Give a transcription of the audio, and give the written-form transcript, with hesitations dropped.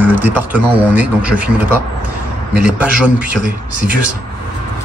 Le département où on est, donc je filmerai pas. Mais les pages jaunes purée, c'est vieux ça.